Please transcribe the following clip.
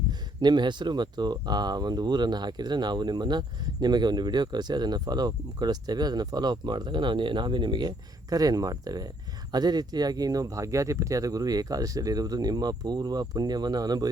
ನಿಮ್ಮ ಹೆಸರು ಮತ್ತು ಆ ಒಂದು ಊರನ್ನು ಹಾಕಿದರೆ ನಾವು ನಿಮಗೆ ಒಂದು ವಿಡಿಯೋ ಕಳಿಸಿ ಅದನ್ನು ಫಾಲೋ ಅಪ್ ಕಳಿಸ್ತೇವೆ. ಅದನ್ನು ಫಾಲೋ ಅಪ್ ಮಾಡಿದಾಗ ನಾವೇ ನಿಮಗೆ ಕರೆಯನ್ನು ಮಾಡ್ತೇವೆ. ಅದೇ ರೀತಿಯಾಗಿ ಇನ್ನು ಭಾಗ್ಯಾಧಿಪತಿಯಾದ ಗುರು ಏಕಾದಶಿಯಲ್ಲಿರುವುದು ನಿಮ್ಮ ಪೂರ್ವ ಪುಣ್ಯವನ್ನು ಅನುಭವಿಸಿ.